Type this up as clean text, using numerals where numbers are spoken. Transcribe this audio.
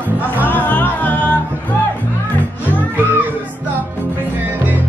You better stop pretending.